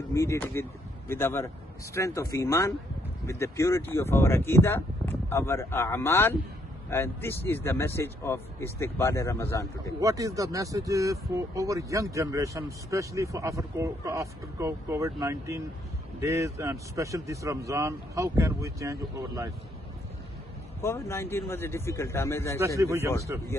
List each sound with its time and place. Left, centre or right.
0.1 s speech: centre
9.9 s speech: centre
20.8 s speech: centre
22.8 s speech: centre